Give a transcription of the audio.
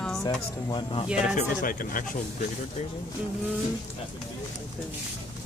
Zest and whatnot. Yeah, but if it was like an actual grater, that would be it right there.